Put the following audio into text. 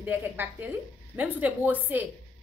Dèyè kèk bakteri. Menm si w te bwose.